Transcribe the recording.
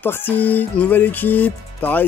Parti, nouvelle équipe. Pareil,